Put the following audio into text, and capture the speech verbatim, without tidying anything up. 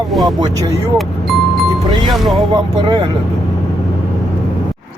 Або чайок і приємного вам перегляду.